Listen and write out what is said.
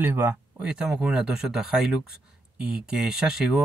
Les va? Hoy estamos con una Toyota Hilux y que ya llegó.